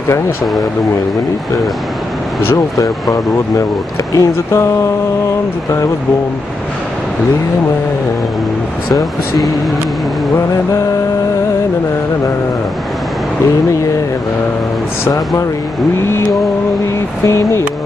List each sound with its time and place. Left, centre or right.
2.5 s speech: left
15.0 s speech: left
17.2 s speech: left